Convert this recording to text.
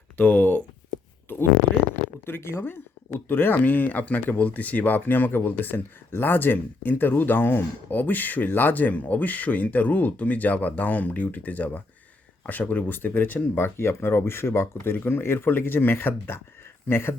তো তো উত্তরে উত্তরে কি হবে? উত্তরে আমি আপনাকে বলতেছি বা আপনি আমাকে বলতেছেন, লাজেম ইনতা রু দাওম, অবশ্যই, লাজেম অবশ্যই, ইনতা রু তুমি যাবা, দাওম ডিউটিতে যাবা। আশা করি বুঝতে পেরেছেন। বাকি আপনারা অবশ্যই বাক্য তৈরি করুন। এরপর লিখেছে মেখাদ্দা। মেখাদ্দা।